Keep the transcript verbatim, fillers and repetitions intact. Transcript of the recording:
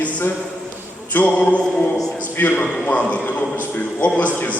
Місце. Цього року збірна команда Тернопільської області.